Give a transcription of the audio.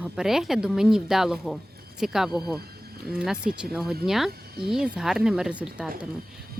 Перегляду, мені вдалого, цікавого, насиченого дня і з гарними результатами.